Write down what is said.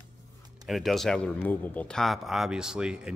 And it does have the removable top, obviously, and